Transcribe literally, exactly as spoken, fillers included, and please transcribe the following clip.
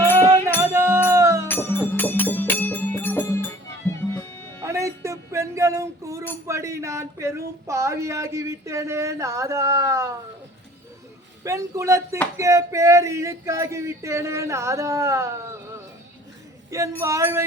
நாதா, அனைத்து பெண்களும் கூறும்படி நான் பெரும் பாவியாகி விட்டேனே நாதா. பெண் குலத்துக்கே பேர் இழுக்காகி விட்டேனே நாதா. என் வாழ்வை.